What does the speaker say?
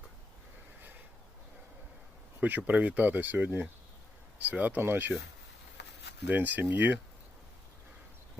Хочу привітати сьогодні свято наше, День сім'ї.